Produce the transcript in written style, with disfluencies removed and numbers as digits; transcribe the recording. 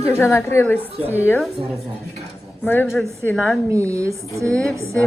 Вже накрили стіл. Ми вже всі на місці, всі.